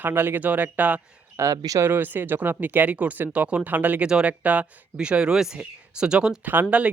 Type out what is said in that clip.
ঠান্ডা লেগে যাওয়ার একটা বিষয় রয়েছে। যখন আপনি ক্যারি করছেন তখন ঠান্ডা লেগে যাওয়ার একটা বিষয় রয়েছে। সো যখন ঠান্ডা লেগে